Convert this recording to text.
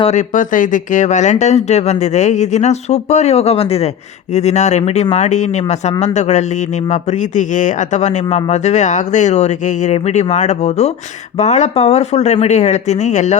2025ಕ್ಕೆ Valentine's day ಬಂದಿದೆ. ಈ ದಿನ ಸೂಪರ್ ಯೋಗ ಬಂದಿದೆ. ಈ ದಿನ ರೆಮಿಡಿ ಮಾಡಿ ನಿಮ್ಮ ಸಂಬಂಧಗಳಲ್ಲಿ, ನಿಮ್ಮ ಪ್ರೀತಿಗೆ ಅಥವಾ ನಿಮ್ಮ ಮದುವೆ ಆಗದೇ ಇರೋರಿಗೆ ಈ ರೆಮಿಡಿ ಮಾಡಬಹುದು. ಬಹಳ ಪವರ್ಫುಲ್ ರೆಮಿಡಿ ಹೇಳ್ತೀನಿ ಎಲ್ಲ.